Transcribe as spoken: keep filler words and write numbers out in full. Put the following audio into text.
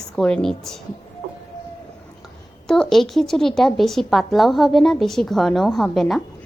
করে নিচ্ছি। তো এই খিচুড়িটা বেশি পাতলাও হবে না, বেশি ঘনও হবে না।